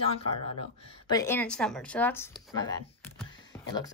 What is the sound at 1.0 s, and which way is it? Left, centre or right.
A woman's voice, centre.